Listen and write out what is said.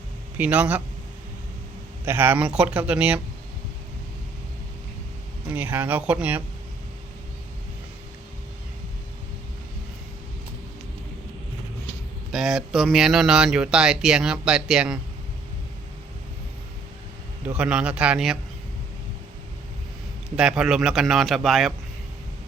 พี่น้องครับ แต่หางมันคดครับตัวนี้ครับ นี่หางเขาคดไงครับ แต่ตัวเมียนอนอยู่ใต้เตียงครับ ใต้เตียง ดูเขานอนครับท่านี้ครับ ได้พัดลมแล้วก็นอนสบายครับ